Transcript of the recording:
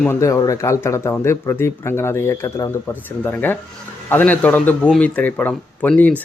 வந்து அவரோட கால் தடத்தை வந்து பிரதீப் ரங்கநாதன் இயக்கத்தில் வந்து பதிச்சிருந்தாருங்க. அதனைத் தொடர்ந்து பூமி திரைப்படம், பொன்னியின்.